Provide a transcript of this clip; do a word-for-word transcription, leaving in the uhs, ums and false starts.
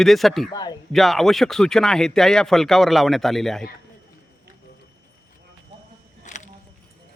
सुविधेसाठी ज्या आवश्यक सूचना आहेत त्या या फलकावर लावण्यात आलेल्या आहेत.